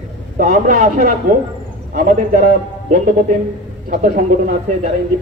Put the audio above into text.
তো আমরা আশা রাখবো আমাদের যারা বন্ধুপ্রতিম ছাত্র সংগঠন আছে, যারা।